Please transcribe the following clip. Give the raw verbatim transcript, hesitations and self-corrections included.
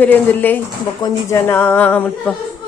ಒಂದಿಲ್ಲಿ ಬೊಕ್ಕೊಂಜಿ ಜನ ಮುಲ್ಪ.